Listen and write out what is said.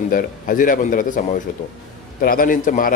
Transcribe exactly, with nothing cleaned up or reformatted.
बंदर, हजिरा बंदराचा समावेश होतो. तर अदानींचं महाराष्ट्र.